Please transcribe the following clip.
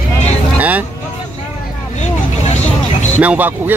Hein? Men ou pa, ou.